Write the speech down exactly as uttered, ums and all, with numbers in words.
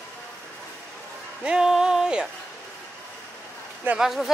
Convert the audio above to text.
Ja, ja. Nou, waar is mijn